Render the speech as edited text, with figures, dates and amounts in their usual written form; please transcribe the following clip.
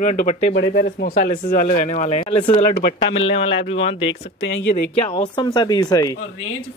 दुपट्टे बड़े प्यारे समोसा लेसेस वाले रहने वाले हैं, लेसेस वाला दुपट्टा मिलने वाला है एवरीवन, देख सकते हैं। ये देखिए क्या औसम सा पीस है। और रेंज।